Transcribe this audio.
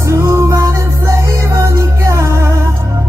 수많은 flavor니까.